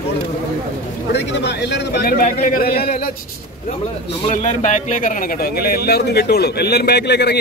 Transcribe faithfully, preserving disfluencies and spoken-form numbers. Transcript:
ഇവിടെ നിൽക്കുന്ന ബാ- എല്ലാവരും. എല്ലാവരും ബാക്കിലേക്ക് ഇറങ്ങി. നമ്മള് നമ്മളെല്ലാരും ബാക്കിലേക്ക് ഇറങ്ങണം കേട്ടോ, എങ്കിലേ എല്ലാവർക്കും കിട്ടുള്ളൂ. എല്ലാവരും ബാക്കിലേക്ക് ഇറങ്ങി.